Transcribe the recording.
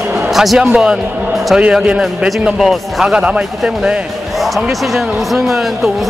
다시 한번 저희에게는 매직 넘버 4가 남아있기 때문에 정규 시즌 우승은 또 우승.